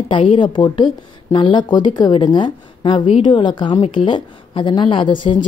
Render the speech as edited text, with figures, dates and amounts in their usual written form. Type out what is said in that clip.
தயிரை போட்டு நல்லா கொதிக்க விடுங்க. நான் வீடியோவில் காமிக்கல, அதனால் அதை செஞ்சு.